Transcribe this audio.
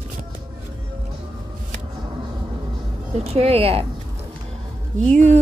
The chariot. You